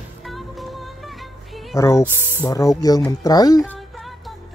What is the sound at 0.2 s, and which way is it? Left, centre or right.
Music, centre.